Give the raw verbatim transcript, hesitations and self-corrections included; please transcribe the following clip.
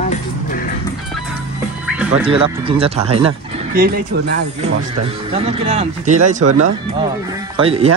कति बेला पुगिन्छ थाहा छैन। त्यहीलाई छोड्न आएको। First time. त्यहीलाई छोड्न कहिले यहाँ।